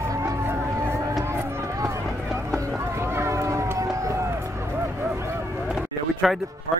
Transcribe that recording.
Yeah, we tried to park.